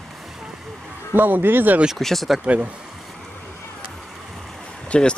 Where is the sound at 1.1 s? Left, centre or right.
Right.